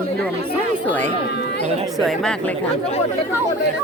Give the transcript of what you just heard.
รวมสวยสวย สวยมากเลยค่ะ